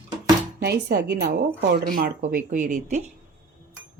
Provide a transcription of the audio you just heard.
ನೈಸಾಗಿ ನಾವು ಪೌಡ್ರ್ ಮಾಡ್ಕೋಬೇಕು ಈ ರೀತಿ.